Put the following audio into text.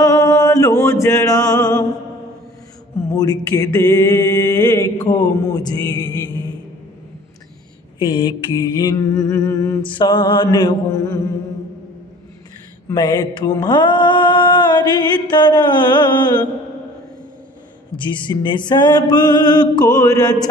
लो जरा, मुड़ के देखो मुझे, एक इंसान हूँ मैं तुम्हारी तरह, जिसने सबको रचा।